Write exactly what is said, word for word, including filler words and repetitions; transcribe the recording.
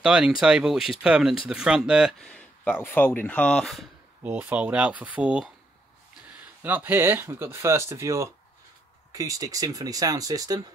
Dining table, which is permanent to the front there. That will fold in half or fold out for four. And up here we've got the first of your acoustic symphony sound system.